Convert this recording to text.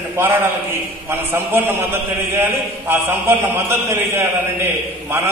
పోరాటాలకి మనం సంపూర్ణ మద్దతు తెలియజేయాలి. ఆ సంపూర్ణ మద్దతు తెలియజేయాలనంటే మన.